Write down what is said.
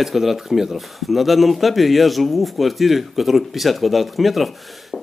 Квадратных метров. На данном этапе я живу в квартире, в которой 50 квадратных метров.